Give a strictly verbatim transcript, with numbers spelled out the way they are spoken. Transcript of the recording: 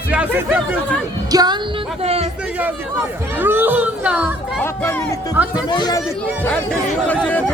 Siyaset yapıyorsunuz. Gönlünde, Biz de geldik buraya. Ruhunda Halkla birlikte kutlamaya geldik. Herkes burada.